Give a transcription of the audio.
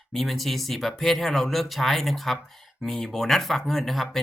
มีบัญชี 4 ประเภทให้เราเลือกใช้นะครับ มีโบนัสฝากเงินนะครับเป็น